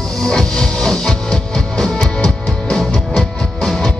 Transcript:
(no speech)